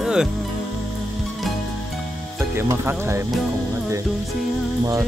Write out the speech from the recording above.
Txoj kev muag qhab qhais muag khoom no ces muag